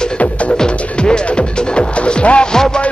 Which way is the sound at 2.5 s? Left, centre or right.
Centre.